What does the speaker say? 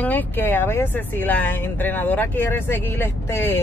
Es que a veces si la entrenadora quiere seguir